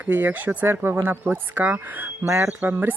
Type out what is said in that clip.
Якщо церква вона плотська, мертва,